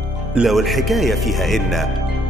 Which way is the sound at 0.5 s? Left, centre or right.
Centre.